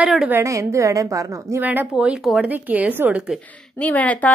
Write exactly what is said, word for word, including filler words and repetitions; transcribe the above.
ആരോട് വേണേ എന്ത് വേണേ പറഞ്ഞു, നീ വേണേ പോയി കോടതി കേസ് കൊടുക്ക്, നീ വേണേ.